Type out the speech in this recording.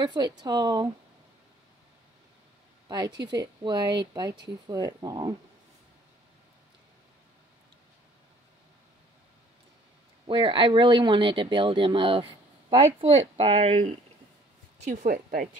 4 foot tall by 2 foot wide by 2 foot long. Where I really wanted to build him a 5 foot by 2 foot by